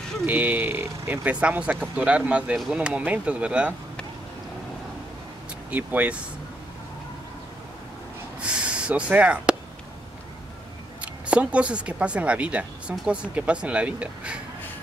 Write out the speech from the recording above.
Empezamos a capturar más de algunos momentos, ¿verdad? Y pues, o sea, son cosas que pasan en la vida, son cosas que pasan en la vida.